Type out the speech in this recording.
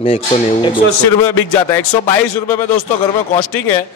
में 190, 180 रुपये में बिक जाता है। 122 रुपये में दोस्तों घर में कॉस्टिंग है।